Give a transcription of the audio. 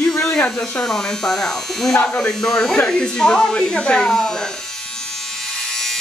You really had your shirt on inside out. We're not gonna ignore the fact that you just went and changed that.